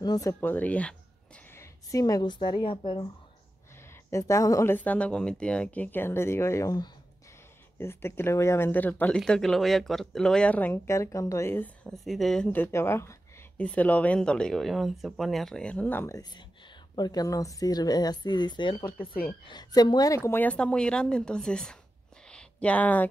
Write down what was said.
No se podría. Sí me gustaría, pero estaba molestando con mi tío aquí, que le digo yo, que le voy a vender el palito, que lo voy a cortar, lo voy a arrancar con raíz, así desde abajo, y se lo vendo, le digo yo. Se pone a reír. No, me dice, porque no sirve así, dice él, porque si se muere, como ya está muy grande, entonces ya.